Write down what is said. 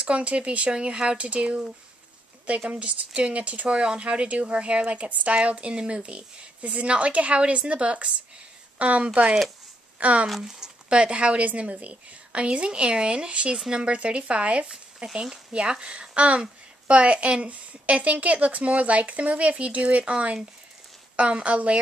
Going to be showing you how to do, like, I'm just doing a tutorial on how to do her hair like it's styled in the movie. This is not like how it is in the books, but how it is in the movie. I'm using Erin. She's number 35, I think. Yeah. And I think it looks more like the movie if you do it on a layer.